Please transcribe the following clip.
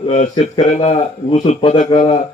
शेतकऱ्याला, ऊस उत्पादकाला.